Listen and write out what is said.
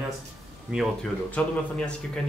Miro Theodor. Kësa do me thënë, si kjo.